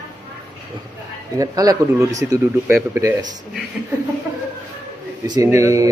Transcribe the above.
Ingat kali aku dulu di situ duduk PPDS. Di sini.